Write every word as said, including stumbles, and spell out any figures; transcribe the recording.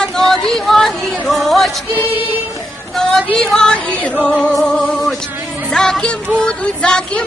Нові огірочки, нові огірочки, за ким будуть, за ким.